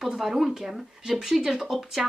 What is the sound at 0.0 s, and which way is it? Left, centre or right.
A woman's voice, centre.